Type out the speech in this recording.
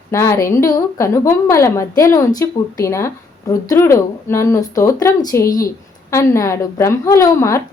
నా రెండు కనుబొమ్మల మధ్యలోంచి పుట్టిన రుద్రుడు నన్ను స్తోత్రం చేయి అన్నాడు. బ్రహ్మలో మార్పు.